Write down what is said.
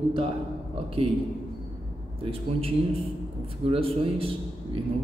Tá, ok. Três pontinhos, configurações, vir no.